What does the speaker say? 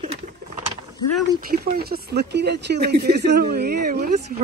Literally, people are just looking at you like you're so weird. What is